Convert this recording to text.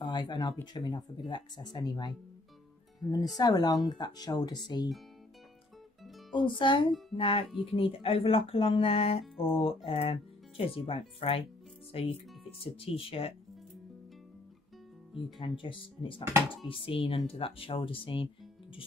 And I'll be trimming off a bit of excess anyway. I'm going to sew along that shoulder seam. Also, now you can either overlock along there or jersey won't fray. So if it's a t-shirt, you can just, and it's not going to be seen under that shoulder seam, you can just